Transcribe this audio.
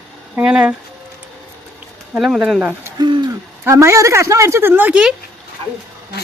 എങ്ങനെ നല്ല മുതലുണ്ടോ? അമ്മായി ഒരു കഷ്ണം മേടിച്ച് തിന്നോക്കി.